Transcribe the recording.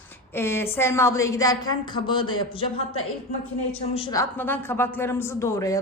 Selma ablaya giderken kabağı da yapacağım. Hatta ilk makineye çamaşır atmadan kabaklarımızı doğrayalım.